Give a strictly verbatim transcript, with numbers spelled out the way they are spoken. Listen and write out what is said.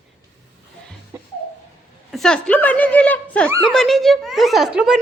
સસલું બની ગયું લે, સસલું બની ગયું તું, સસલું બની.